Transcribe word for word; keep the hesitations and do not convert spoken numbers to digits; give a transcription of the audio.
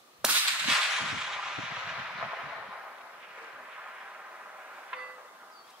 (no speech)